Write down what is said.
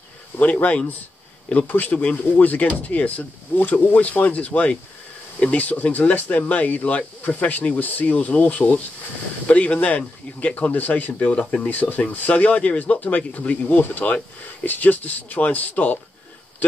And when it rains, it'll push the wind always against here, so water always finds its way in these sort of things, unless they're made like professionally with seals and all sorts. But even then, you can get condensation build up in these sort of things. So the idea is not to make it completely watertight, it's just to try and stop